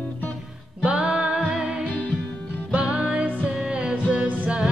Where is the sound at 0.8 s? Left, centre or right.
Right.